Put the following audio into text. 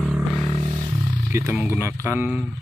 Kita menggunakan